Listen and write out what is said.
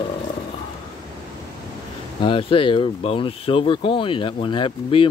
I say, a bonus silver coin. That one happened to be a